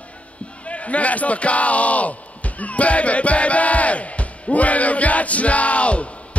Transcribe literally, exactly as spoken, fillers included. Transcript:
Nešto kao "Baby, baby, when you got you now."